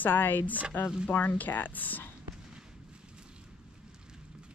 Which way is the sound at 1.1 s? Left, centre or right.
Left.